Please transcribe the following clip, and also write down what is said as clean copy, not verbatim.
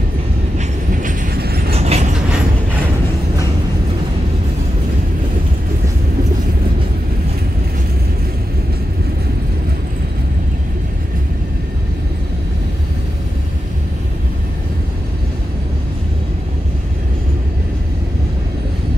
(no speech)